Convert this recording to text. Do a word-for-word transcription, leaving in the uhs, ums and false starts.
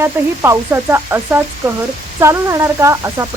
पावसाचा असाच कहर चालू राहणार का, असा.